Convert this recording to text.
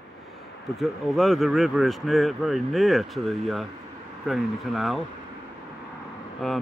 Because although the river is near, very near to the draining canal,